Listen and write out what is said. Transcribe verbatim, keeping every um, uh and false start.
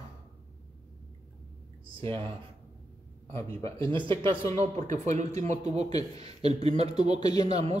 Se aviva. En este caso no, porque fue el último tubo que, el primer tubo que llenamos.